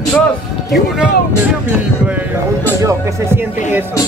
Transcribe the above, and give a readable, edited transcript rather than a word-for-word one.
2, 1. Pregunto yo, ¿qué se siente eso?